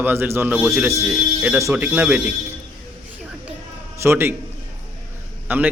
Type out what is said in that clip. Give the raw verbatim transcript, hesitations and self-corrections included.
বাজির জন্য বসে রয়েছে, এটা সঠিক না বেঠিক? সঠিক। সঠিক। আপনি।